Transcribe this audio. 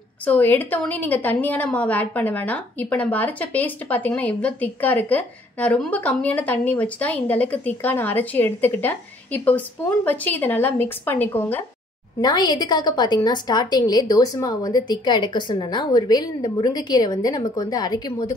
So எடுத்த உடனே நீங்கள் தண்ணியான மாவு ஆட் பண்ண வேணாம். இப்போ நம்ம அரைச்ச பேஸ்ட் பார்த்தீங்கன்னா எவ்வளோ திக்காக இருக்குது. நான் ரொம்ப கம்மியான தண்ணி வச்சு தான் இந்த அளவுக்கு திக்காக நான் அரைச்சி எடுத்துக்கிட்டேன். இப்போ ஸ்பூன் வச்சு இதை நல்லா மிக்ஸ் பண்ணிக்கோங்க. நான் எதுக்காக பார்த்தீங்கன்னா ஸ்டார்டிங்லேயே தோசை மாவு வந்து திக்காக எடுக்க சொன்னேன்னா, ஒருவேளை இந்த முருங்கைக்கீரை வந்து நமக்கு வந்து அரைக்கும் போது